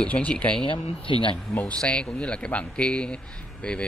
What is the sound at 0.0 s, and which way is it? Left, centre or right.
Speech, left.